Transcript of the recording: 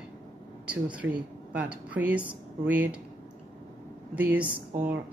2, 3. But please read these all.